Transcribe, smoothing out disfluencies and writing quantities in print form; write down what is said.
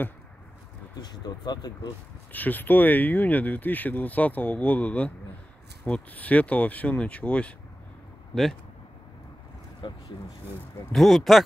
2020 год. 6 июня 2020 года, да? Да. Вот с этого все началось. Да? Как все началось? Как? Ну так.